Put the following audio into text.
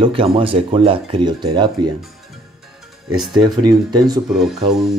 Lo que vamos a hacer con la crioterapia. Este frío intenso provoca un